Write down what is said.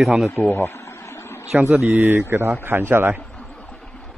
非常的多哈，像这里给它砍下来。